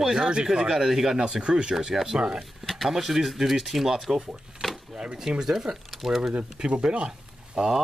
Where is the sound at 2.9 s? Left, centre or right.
Centre.